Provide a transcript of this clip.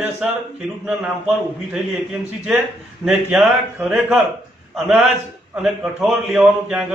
Sir ખેડૂતના નામ પર ઊભી થયેલી એપીએમસી છે ને ત્યાં ખરેખર અનાજ અને કઠોળ લેવાનું ત્યાં.